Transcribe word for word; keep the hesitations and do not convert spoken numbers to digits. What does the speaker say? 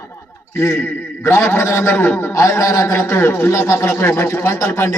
ఈ గ్రామ ప్రజలందరూ ఆయురారోగ్యాలతో, పిల్ల పాపలతో మంచి పంటలు పండి.